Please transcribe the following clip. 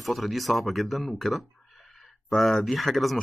الفترة دي صعبة جدا وكده، فدي حاجة لازم.